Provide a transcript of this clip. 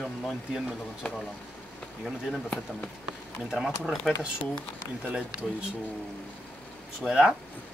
No entienden lo que nosotros hablamos. Ellos lo entienden perfectamente. Mientras más tú respetes su intelecto y su edad,